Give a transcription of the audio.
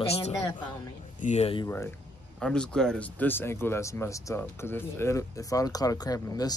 Stand up on it. Yeah, you're right. I'm just glad it's this ankle that's messed up. Because if I'd have caught a cramp in this